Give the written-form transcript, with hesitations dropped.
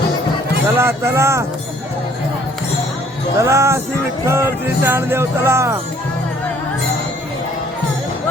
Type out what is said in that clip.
चला चला चला, श्री विठ्ठल, श्री ज्ञानदेव, चला.